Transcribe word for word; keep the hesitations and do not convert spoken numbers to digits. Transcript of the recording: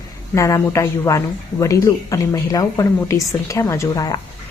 નાના મોટા યુવાનો, વડીલો અને મહિલાઓ પણ મોટી સંખ્યામાં જોડાયા.